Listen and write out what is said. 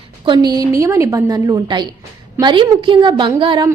కొన్ని నియమ నిబంధనలు ఉంటాయి. మరీ ముఖ్యంగా బంగారం.